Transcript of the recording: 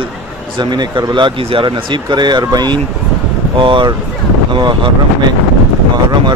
ज़मीन करबला की ज़ियारत नसीब करे। अरबईन और मुहर्रम में मुहर्रम।